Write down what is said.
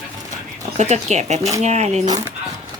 เราก็จะแกะแบบง่ายๆเลยเนาะ